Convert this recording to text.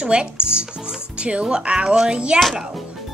Switch to our yellow.